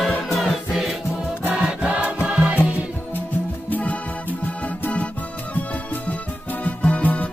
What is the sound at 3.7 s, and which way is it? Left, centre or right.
Music, left.